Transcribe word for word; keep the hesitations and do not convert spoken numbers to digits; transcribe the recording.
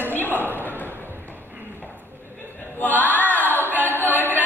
Мимо. Вау, какой.